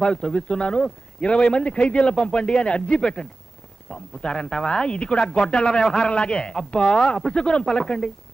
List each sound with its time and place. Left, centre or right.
0.0 s speech: centre